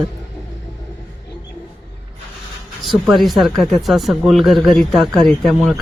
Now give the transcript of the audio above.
सुपारीसारखा त्याचा असा गोल गरगरीत आकार आहे, त्यामुळं.